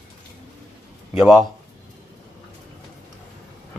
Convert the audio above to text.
இங்கே வா.